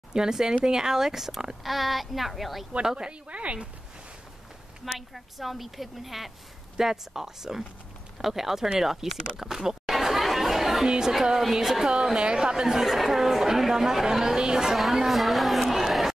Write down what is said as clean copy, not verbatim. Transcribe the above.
You want to say anything, Alex? Not really. What are you wearing? Minecraft zombie pigman hat. That's awesome. Okay, I'll turn it off. You seem uncomfortable. Musical, musical, Mary Poppins musical, and all my family, so I'm not alone.